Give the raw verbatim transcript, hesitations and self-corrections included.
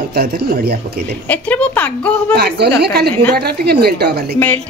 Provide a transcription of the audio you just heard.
ତା ଦେହରେ ନଡ଼ିଆ ପକେଇଦେଲି। ଏଥିରେ ବୋଉ ପାଗ ହବା ପାଗ ନୁହେଁ, ଖାଲି ଗୁଡ଼ଟା ଟିକେ ମେଲ୍ଟ ହବା ଲାଗି। ମେଲ୍ଟ।